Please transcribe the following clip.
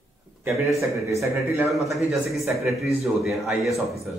Cabinet secretary, secretary level मतलब कि जैसे कि सेक्रेटरीज जो होते हैं, आईएएस ऑफिसर।